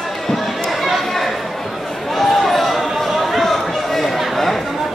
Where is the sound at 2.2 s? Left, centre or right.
Centre.